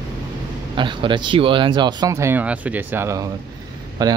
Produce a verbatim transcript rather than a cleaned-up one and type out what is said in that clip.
啊，我的七五二三四号双财源啊，疏解是啊，然后。